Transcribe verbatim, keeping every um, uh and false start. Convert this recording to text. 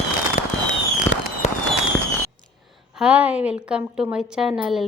Hi, welcome to my channel.